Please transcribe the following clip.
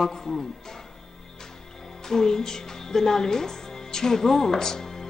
Հավաքվում են։ Ու ինչ, գնալու ես։ Չէ, ոնց։